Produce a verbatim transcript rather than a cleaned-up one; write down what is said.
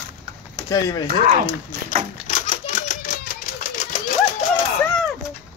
Can't even hit anything. I can't even hit anything either. What is that?